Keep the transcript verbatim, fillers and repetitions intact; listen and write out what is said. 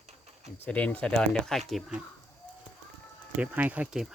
สะเด็นสะดอนเดี๋ยวข้าเก็บให้ เก็บให้ข้าเก็บ